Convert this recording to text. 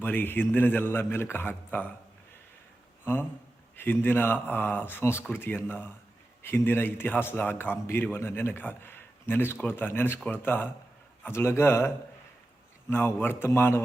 ಬರೀ ಹಿಂದಿನದೆಲ್ಲ ಮೆಲುಕು ಹಾಕ್ತಾ, ಹಿಂದಿನ ಆ ಸಂಸ್ಕೃತಿಯನ್ನು, ಹಿಂದಿನ ಇತಿಹಾಸದ ಆ ಗಾಂಭೀರ್ಯವನ್ನು ನೆನೆಸ್ಕೊಳ್ತಾ ನೆನೆಸ್ಕೊಳ್ತಾ ಅದ್ರೊಳಗೆ ನಾವು ವರ್ತಮಾನ.